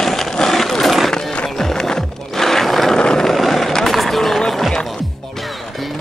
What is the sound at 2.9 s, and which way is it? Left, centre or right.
Vehicle, centre.